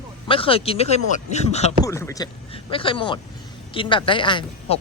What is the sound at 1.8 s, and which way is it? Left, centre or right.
Speech, centre.